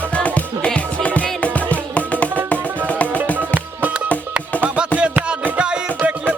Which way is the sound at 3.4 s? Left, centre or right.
Right.